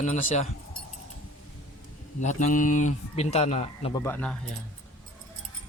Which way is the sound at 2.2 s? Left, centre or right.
Left.